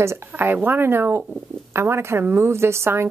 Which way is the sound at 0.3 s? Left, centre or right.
Right.